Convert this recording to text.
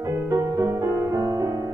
(no speech)